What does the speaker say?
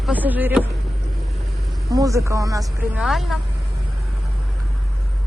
Пасажирів. Музика у нас преміальна.